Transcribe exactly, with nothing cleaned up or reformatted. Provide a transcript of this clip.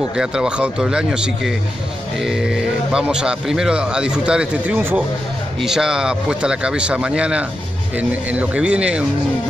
Que ha trabajado todo el año, así que eh, vamos a primero a disfrutar este triunfo y ya puesta la cabeza mañana en, en lo que viene. Un